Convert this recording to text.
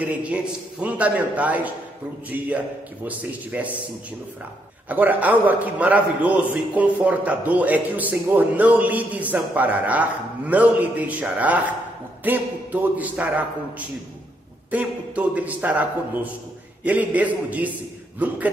Ingredientes fundamentais para o dia que você estiver se sentindo fraco. Agora, algo aqui maravilhoso e confortador é que o Senhor não lhe desamparará, não lhe deixará, o tempo todo estará contigo, o tempo todo Ele estará conosco. Ele mesmo disse: nunca